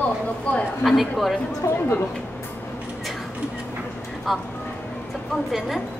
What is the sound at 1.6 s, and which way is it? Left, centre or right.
Speech, left.